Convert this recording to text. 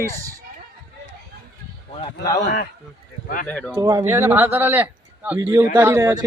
તો આ વિડીયો ઉતારી રહ્યા છે.